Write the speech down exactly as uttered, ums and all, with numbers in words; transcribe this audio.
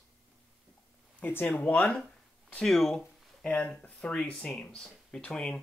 It's in one, two, and three seams between.